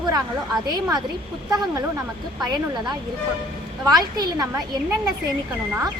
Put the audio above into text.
உதவுறாங்களோ அதே மாதிரி புத்தகங்களும் நமக்கு பயனுள்ளதாக இருக்கும். வாழ்க்கையில் நம்ம என்னென்ன சேமிக்கணும்னா,